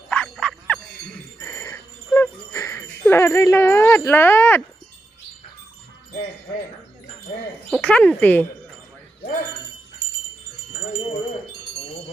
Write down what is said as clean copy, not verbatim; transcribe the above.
เลิศเลย เลิศ เลิศ มันคันติ